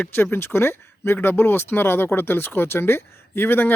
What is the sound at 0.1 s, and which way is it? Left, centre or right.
Speech, left.